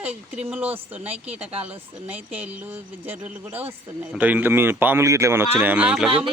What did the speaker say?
క్రిములు వస్తున్నాయి, కీటకాలు వస్తున్నాయి, తేళ్ళు జర్రులు కూడా వస్తున్నాయి. అంటే ఇంట్లో మీ పాములు గిట్ల ఏమైనా వచ్చినాయా మీ ఇంట్లోకి?